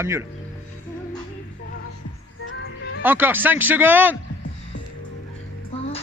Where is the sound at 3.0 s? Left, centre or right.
Centre.